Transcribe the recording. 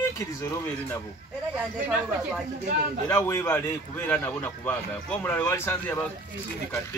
Era weebale kubeera nabo nakubaagala, kuba omulala walisanze yabasindika.